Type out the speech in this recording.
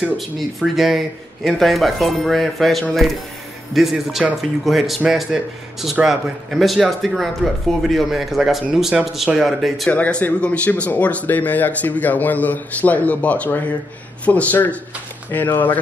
Tips, you need free game, anything about clothing brand, fashion related, this is the channel for you. Go ahead and smash that subscribe button and make sure y'all stick around throughout the full video, man, because I got some new samples to show y'all today too. Like I said, we're gonna be shipping some orders today, man. Y'all can see we got one little slight little box right here full of shirts, and like I